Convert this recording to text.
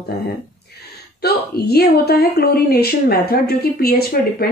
होता है। तो ये होता है क्लोरीनेशन मेथड, जो कि पीएच पे डिपेंड।